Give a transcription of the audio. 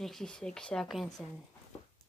66 seconds and.